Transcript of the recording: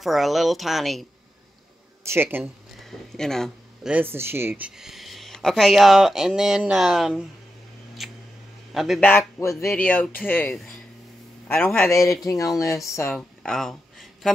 For a little tiny chicken, you know, this is huge. Okay, y'all, and then I'll be back with video 2. I don't have editing on this, so I'll come.